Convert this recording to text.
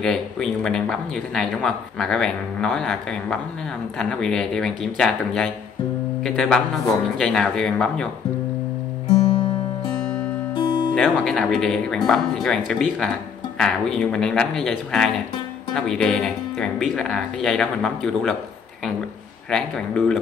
Rè. Ví dụ mình đang bấm như thế này đúng không, mà các bạn nói là các bạn bấm âm thanh nó bị rè thì các bạn kiểm tra từng dây, cái thế bấm nó gồm những dây nào thì các bạn bấm vô. Nếu mà cái nào bị rè các bạn bấm thì các bạn sẽ biết là ví dụ như mình đang đánh cái dây số 2 nè, nó bị rè nè, thì bạn biết là cái dây đó mình bấm chưa đủ lực, thì bạn ráng các bạn đưa lực.